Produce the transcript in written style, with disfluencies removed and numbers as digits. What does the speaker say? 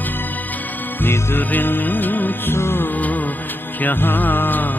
నిదురించు.